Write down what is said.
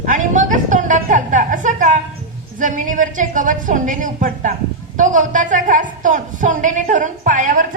आणि मगच तोंडात घालता, असं का? जमिनीवरचे गवत सोंडेने उपटता. तो गवताचा घास सोंडेने धरून पायावर.